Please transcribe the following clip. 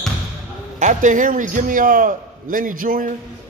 After Henry, give me Lenny Jr.